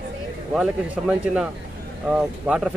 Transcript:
వాళ్ళకి సంబంధించిన వాటర్.